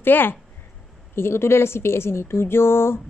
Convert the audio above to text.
Eh. Okay, cikgu tulislah sifir kat sini. 7.